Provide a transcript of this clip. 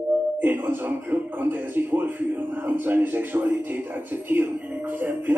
In unserem Club konnte er sich wohlfühlen und seine Sexualität akzeptieren.